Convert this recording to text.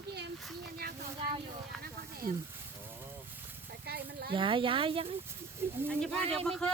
พี่เอ็มมีอันยาวสองยาวอยู่นะเขาแถม ไปใกล้มันแล้ว ยายยายยาย อันนี้พ่อเดี๋ยวมา